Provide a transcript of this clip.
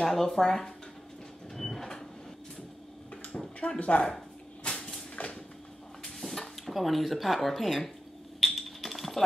Shallow fry. I'm trying to decide if I want to use a pot or a pan. I feel